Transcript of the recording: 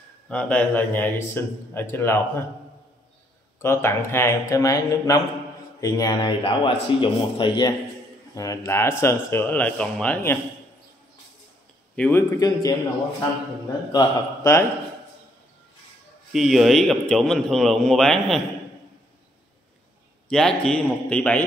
Đây là nhà vệ sinh ở trên lầu ha. Có tặng hai cái máy nước nóng. Thì nhà này đã qua sử dụng một thời gian, đã sơn sửa lại còn mới nha. Thì quý cô chú anh chị em nào quan tâm thì đến coi thực tế. Khi vừa ý gặp chủ mình thương lượng mua bán ha. Giá chỉ 1,7 tỷ.